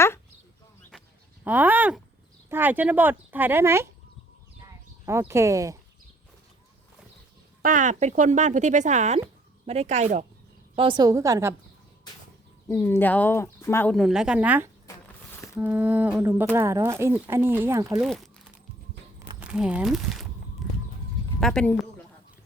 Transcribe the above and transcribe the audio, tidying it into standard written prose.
อ๋อ ถ่ายชนบทถ่ายได้ไหม โอเค ป้าเป็นคนบ้านพุทธิไพศาลไม่ได้ไกลดอกเปาสูคือกันครับ เดี๋ยวมาอุดหนุนแล้วกันนะ เอออุดหนุนบักลาเนาะอันนี้อหย่างเขาลูก แหม ป้าเป็น ลูกเหรอครับ